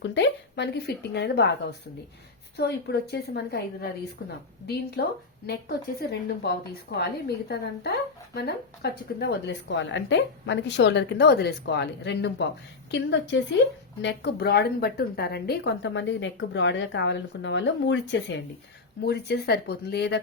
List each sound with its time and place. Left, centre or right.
0.0 s a woman's voice: left
2.6 s a woman's voice: left